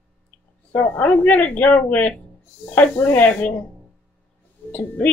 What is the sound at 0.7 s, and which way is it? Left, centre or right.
Speech, left.